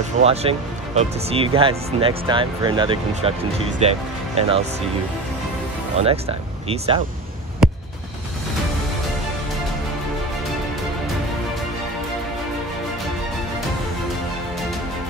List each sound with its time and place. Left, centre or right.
0.2 s speech: right
5.9 s speech: centre
7.6 s music: centre